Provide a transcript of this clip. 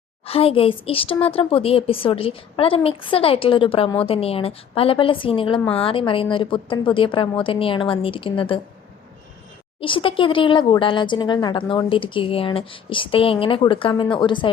Hi guys, ഇഷ്ടമാത്രം പുതിയ എപ്പിസോഡിൽ വളരെ മിക്സഡ് ആയിട്ടുള്ളൊരു പ്രൊമോ തന്നെയാണ്. പല പല സീനുകളും മാറി മറിയുന്ന ഒരു പുത്തൻ പുതിയ പ്രൊമോ തന്നെയാണ് വന്നിരിക്കുന്നത്. ഇഷിതയ്ക്കെതിരെയുള്ള ഗൂഢാലോചനകൾ നടന്നുകൊണ്ടിരിക്കുകയാണ്. ഇഷിതയെ എങ്ങനെ കൊടുക്കാമെന്ന് ഒരു